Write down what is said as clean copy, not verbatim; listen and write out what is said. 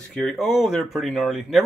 Scary. Oh, they're pretty gnarly. Never.